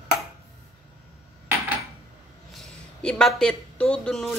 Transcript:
E bater tudo no